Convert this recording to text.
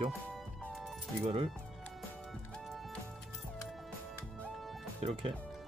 이거를 이렇게.